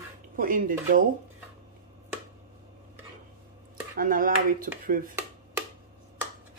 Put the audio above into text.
Put in the dough and allow it to proof.